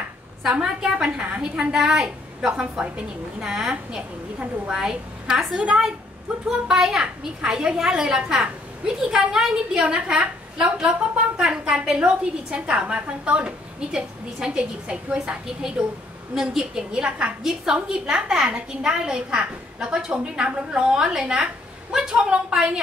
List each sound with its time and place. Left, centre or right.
0.4 s a woman's voice: centre